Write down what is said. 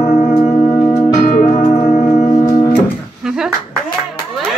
(no speech)